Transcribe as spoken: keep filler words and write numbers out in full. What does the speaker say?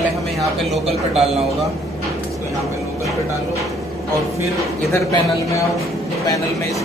हमें यहाँ पे लोकल पे डालना होगा, इसको यहाँ पे लोकल पे डालो और फिर इधर पैनल में आओ, तो पैनल में इस।